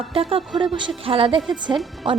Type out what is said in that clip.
টাকা ভরে বসে খেলা দেখেছেন।